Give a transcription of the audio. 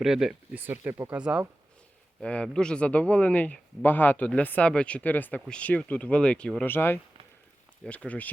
Гібриди і сорти показав. Дуже задоволений, багато для себе, 400 кущів, тут великий врожай. Я ж кажу,